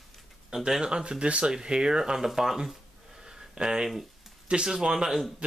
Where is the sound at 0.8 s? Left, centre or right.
Right.